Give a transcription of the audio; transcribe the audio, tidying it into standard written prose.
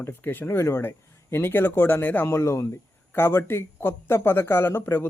నోటిఫికేషన్లు వెలువడాయి. ఎన్నికల కోడ్ అనేది అమల్లో ఉంది కాబట్టి కొత్త పథకాలను ప్రభుత్వం.